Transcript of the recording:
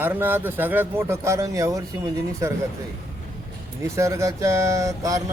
कारण आता सगळ्यात मोठं कारण यावर्षी म्हणजे निसर्गाचं आहे. निसर्गाच्या.